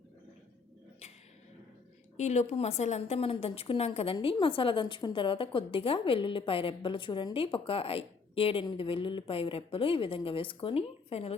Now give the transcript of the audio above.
ఈలోపు మసాలా అంతా మనం దంచుకున్నాం కదండి. మసాలా దంచుకున్న తర్వాత కొద్దిగా వెల్లుల్లిపాయ రెబ్బలు చూడండి, ఒక 7-8 వెల్లుల్లిపాయ రెబ్బలు ఈ విధంగా వేసుకొని ఫైనల్గా.